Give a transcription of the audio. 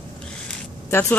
That's what